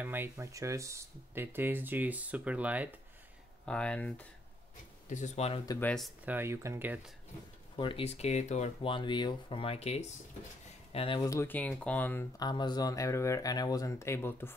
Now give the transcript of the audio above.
I made my choice. The TSG is super light, and this is one of the best you can get for e-skate or Onewheel for my case. And I was looking on Amazon everywhere and I wasn't able to